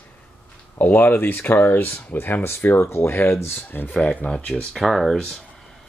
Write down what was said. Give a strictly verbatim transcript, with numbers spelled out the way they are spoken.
A lot of these cars with hemispherical heads, in fact, not just cars,